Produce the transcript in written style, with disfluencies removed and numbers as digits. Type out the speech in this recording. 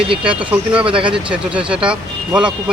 এই দিকটা এত সংকীর্ণভাবে দেখা দিচ্ছে, তো সেটা বলা খুব।